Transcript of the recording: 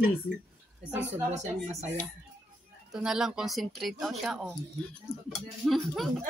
Kasi sobra siyang masaya. Ito na lang, concentrate oh siya, oh.